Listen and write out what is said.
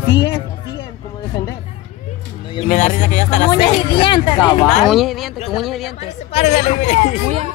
Así es como defender. Y me da risa que ya hasta las 6. Uñas y dientes. Con uñas y dientes, con uñas y dientes. Párese.